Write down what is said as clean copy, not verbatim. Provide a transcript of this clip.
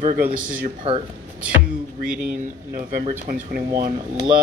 Virgo, this is your part 2 reading, November 2021.